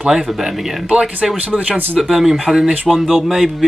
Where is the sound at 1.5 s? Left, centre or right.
Right.